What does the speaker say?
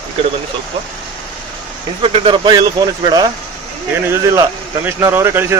ಈ ಕಡೆ ಬನ್ನಿ ಸ್ವಲ್ಪ. ಇನ್ಸ್ಪೆಕ್ಟರ್ ಇದ್ದಾರಪ್ಪ, ಎಲ್ಲೂ ಫೋನ್ ಹಚ್ಚಬೇಡ, ಏನು ಯೂಸ್ ಇಲ್ಲ. ಕಮಿಷನರ್ ಅವರೇ ಕಳಿಸಿದ್ದಾರೆ.